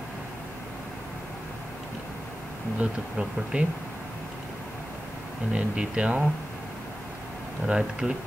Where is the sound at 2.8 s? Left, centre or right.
Centre.